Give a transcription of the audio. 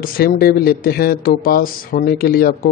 Same day भी लेते हैं तो पास होने के लिए आपको।